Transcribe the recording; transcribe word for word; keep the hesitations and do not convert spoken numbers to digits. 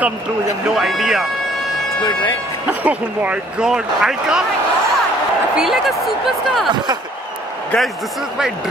Come true, you have no idea. It's good, right? Oh my god, I can't. Oh my god, I feel like a superstar. Guys, this is my dream.